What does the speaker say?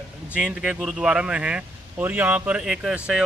जींद के गुरुद्वारा में हैं और यहाँ पर एक